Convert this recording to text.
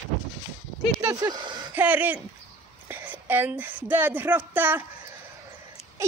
Titta så här är en död råtta.